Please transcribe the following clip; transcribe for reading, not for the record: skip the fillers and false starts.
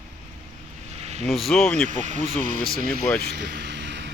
Ну, зовні по кузову ви самі бачите.